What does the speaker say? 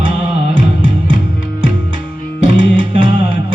આનંદ. પિતા.